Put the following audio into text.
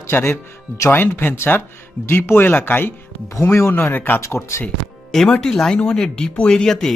4-এর joint venture depot এলাকায় ভূমি উন্নয়নের কাজ করছে। এমআরটি লাইন 1-এর ডিপো এরিয়াতে।